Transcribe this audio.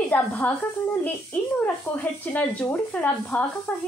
ವಿವಿಧ ಭಾಗಗಳಲ್ಲಿ 200ಕ್ಕೂ ಹೆಚ್ಚಿನ ಜೋಡಿಗಳ ಭಾಗವಹಿಸಿ.